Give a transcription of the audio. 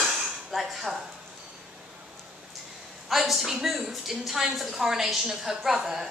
like her. I was to be moved in time for the coronation of her brother,